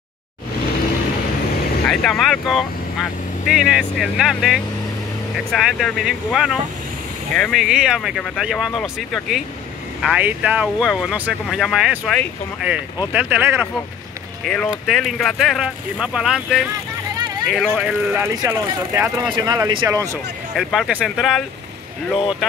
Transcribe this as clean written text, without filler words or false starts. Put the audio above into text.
Ahí está Marco Martínez Hernández, ex agente del Minin cubano, que es mi guía, que me está llevando a los sitios aquí. Ahí está Huevo, no sé cómo se llama eso ahí, como, Hotel Telégrafo, el Hotel Inglaterra y más para adelante el Alicia Alonso, el Teatro Nacional Alicia Alonso, el Parque Central, lo está.